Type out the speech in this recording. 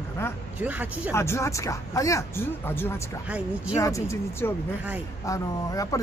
かな。 18じゃない。あ、18か。あ、いや、10、あ、18か。はい、日曜日。 18日日曜日ね。はい。やっぱり。